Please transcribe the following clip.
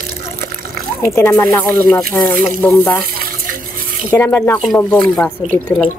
Eh, tinamad na ako magbomba. Eh, tinamad na ako magbomba. So, dito lang.